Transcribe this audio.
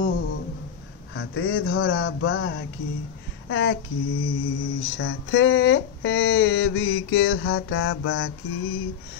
হাতে ধরা বাকি, একই সাথে বিকেল হাঁটা বাকি।